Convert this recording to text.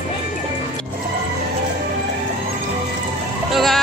तो।